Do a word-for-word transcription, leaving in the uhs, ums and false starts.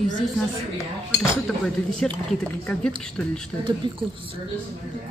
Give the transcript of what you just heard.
И здесь у нас... Это что такое? Это десерт какие-то конфетки, что ли, или что это? Pickles.